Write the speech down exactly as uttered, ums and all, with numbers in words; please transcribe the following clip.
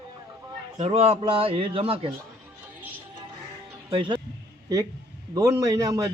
सर्व आपला हे जमा केला पैसा. एक दोन महिन्यामध्ये.